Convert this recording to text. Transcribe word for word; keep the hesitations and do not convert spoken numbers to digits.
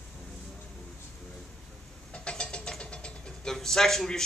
The section view.